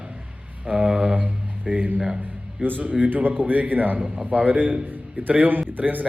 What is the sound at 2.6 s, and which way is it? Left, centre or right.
A man's voice, right.